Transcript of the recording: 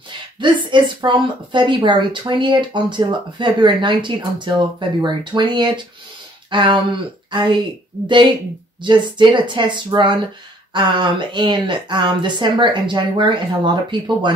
This is from February 20th until February 19th until February 20th. They just did a test run in December and January, and a lot of people